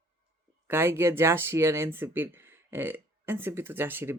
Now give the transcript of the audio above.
গায়ে গিয়ে জাসি আর এনসিপি তো জাসির।